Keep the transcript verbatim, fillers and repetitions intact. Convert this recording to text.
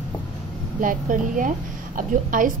Black कर लिया है। अब जो आइज़।